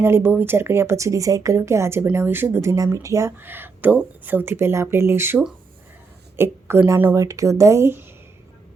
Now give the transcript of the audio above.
Finally બહુ વિચાર કર્યા પછી ડિસાઈડ કર્યું કે આજે બનાવીશું દૂધીના મીઠિયા. તો સૌથી પહેલાં આપણે લઈશું એક નાનો વાટક્યો દહીં.